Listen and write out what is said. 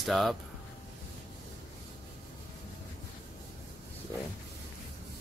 Stop. So.